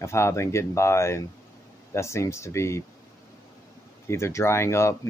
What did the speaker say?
of how I've been getting by, and that seems to be either drying up,